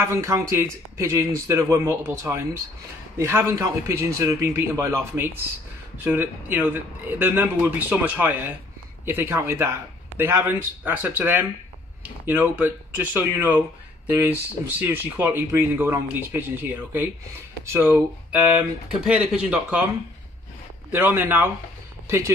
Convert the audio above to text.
Haven't counted pigeons that have won multiple times. They haven't counted pigeons that have been beaten by Loftmates. So that, you know, the number would be so much higher if they counted that. They haven't, that's up to them, you know, but just so you know, there is some seriously quality breeding going on with these pigeons here, okay? So, comparethepigeon.com, they're on there now.